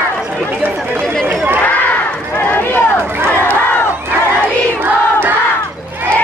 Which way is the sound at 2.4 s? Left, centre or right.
Left.